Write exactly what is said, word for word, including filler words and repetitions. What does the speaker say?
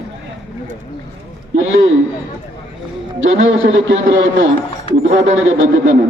ಇಲ್ಲಿ ಜನೌಷಧಿ ಕೇಂದ್ರವನ್ನು ಉದ್ಘಾಟನೆಗೆ ಬಂದಿದ್ದಾನೆ.